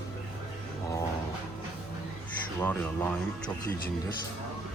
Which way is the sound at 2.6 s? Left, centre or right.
Centre.